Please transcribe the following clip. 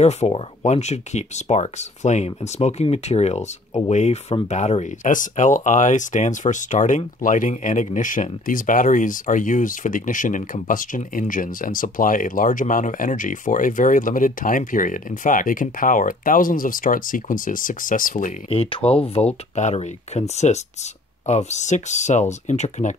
Therefore, one should keep sparks, flame, and smoking materials away from batteries. SLI stands for starting, lighting, and ignition. These batteries are used for the ignition in combustion engines and supply a large amount of energy for a very limited time period. In fact, they can power thousands of start sequences successfully. A 12-volt battery consists of 6 cells interconnected.